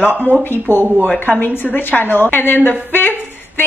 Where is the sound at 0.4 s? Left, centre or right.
Left.